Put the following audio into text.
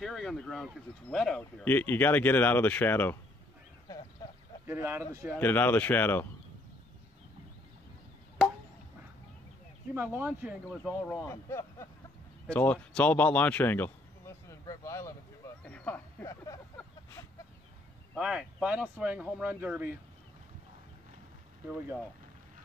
Carry on the ground because it's wet out here. You got to get it out of the shadow. Get it out of the shadow? Get it out of the shadow. See, my launch angle is all wrong. It's all about launch angle. You've been listening to Brett Blyleven too much. All right, final swing, home run derby. Here we go.